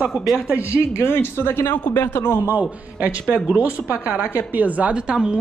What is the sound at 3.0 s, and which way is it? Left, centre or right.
A woman's voice, right.